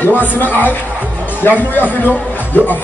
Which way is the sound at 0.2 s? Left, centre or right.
Left.